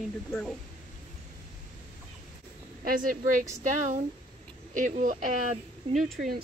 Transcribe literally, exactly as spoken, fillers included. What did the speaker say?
To grow. As it breaks down, it will add nutrients.